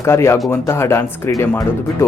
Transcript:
ಸಹಕಾರಿಯಾಗುವಂತಹ dance ಕ್ರೀಡೆ ಮಾಡೋದು ಬಿಟ್ಟು.